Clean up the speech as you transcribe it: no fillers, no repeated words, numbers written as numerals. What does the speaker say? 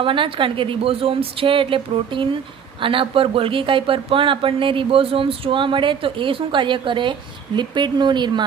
આવવાના જ, કારણ કે રિબોઝોમ્સ છે એટલે પ્રોટીન આના પર ગોલ્ગી કાય પર પણ આપણને રિબોઝોમ્સ જોવા મળે. તો એ શું કાર્ય કરે? લિપિડનું નિર્માણ.